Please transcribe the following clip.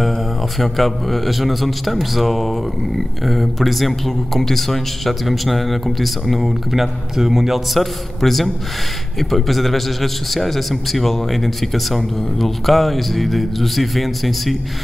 Ao fim e ao cabo, as zonas onde estamos, ou, por exemplo, competições, já tivemos na competição, no Campeonato Mundial de Surf, por exemplo, e depois através das redes sociais é sempre possível a identificação de locais e dos eventos em si.